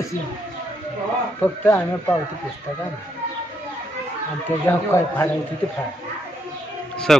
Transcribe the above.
फक्त आम्ही पावती पुस्तक आणलं आणि त्याच्यावर काय फाडायचं ते फाड.